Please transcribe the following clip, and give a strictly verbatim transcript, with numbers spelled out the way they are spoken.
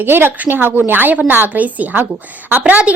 ರಕ್ಷಣೆ ಹಾಗೂ ನ್ಯಾಯವನ್ನ ಆಗ್ರಹಿಸಿ ಹಾಗೂ ಅಪರಾಧಿ.